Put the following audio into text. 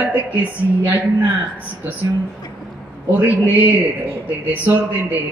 Que si hay una situación horrible de desorden, de